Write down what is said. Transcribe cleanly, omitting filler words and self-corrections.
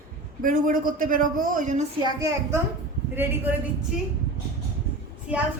বেরু বেরু করতে বেরোবো, ওই জন্য সিয়াকে একদম রেডি করে দিচ্ছি। সিয়া।